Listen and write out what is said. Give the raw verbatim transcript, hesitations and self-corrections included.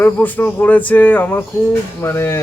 প্রশ্ন করেছে আমার খুব মানে।